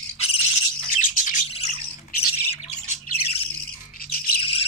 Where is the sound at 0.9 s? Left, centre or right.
Centre.